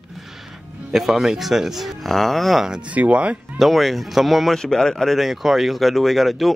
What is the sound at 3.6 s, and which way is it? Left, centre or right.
Speech, centre.